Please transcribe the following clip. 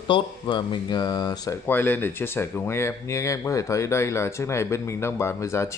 Tốt và mình sẽ quay lên để chia sẻ cùng anh em. Như anh em có thể thấy đây là chiếc này bên mình đang bán với giá.